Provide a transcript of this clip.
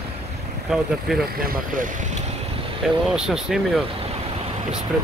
Kao da Pirot nema hleb. Evo, ovo sam snimio ispred.